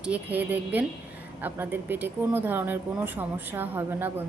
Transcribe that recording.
খেয়ে দেখবেন, আপনাদের পেটে কোনো ধরনের কোনো সমস্যা হবে না।